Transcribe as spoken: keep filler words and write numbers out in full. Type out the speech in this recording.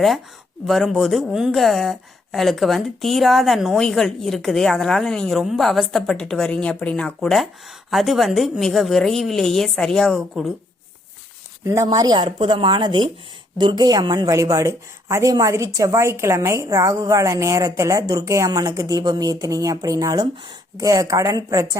வரும்போது உங்களுக்கு வந்து தீராத நோய்கள் இருக்குது, அதனால் நீங்கள் ரொம்ப அவஸ்தைப்பட்டுட்டு வர்றீங்க அப்படின்னா கூட அது வந்து மிக விரைவிலேயே சரியாக கூடும். இந்த மாதிரி அற்புதமானது துர்க்கை அம்மன் வழிபாடு. அதே மாதிரி செவ்வாய்க்கிழமை ராகுகால நேரத்தில் துர்க்கை அம்மனுக்கு தீபம் ஏற்றுனீங்க அப்படின்னாலும் கடன் பிரச்சனை.